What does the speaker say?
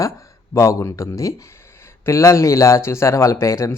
బాగుంటుంది. పిల్లల్ని ఇలా చూసారా, వాళ్ళ పేరెంట్స్.